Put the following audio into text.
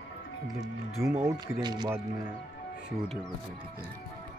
मतलब zoom out करिए के बाद में सूर्य वगैरह दिखे।